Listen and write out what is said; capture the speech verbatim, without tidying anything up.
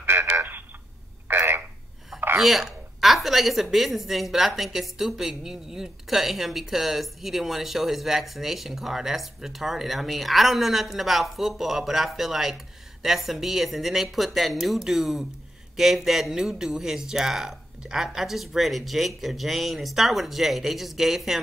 Business thing. I Yeah, remember. I feel like it's a business thing, but I think it's stupid. You you cutting him because he didn't want to show his vaccination card. That's retarded. I mean, I don't know nothing about football, but I feel like that's some B S. And then they put that new dude, gave that new dude his job. I, I just read it, Jake or Jane. It start with a J. They just gave him.